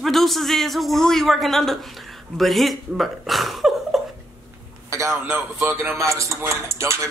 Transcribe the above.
Producers is, who he working under, but his. Like I don't know, but fuck it, I'm obviously winning. Don't make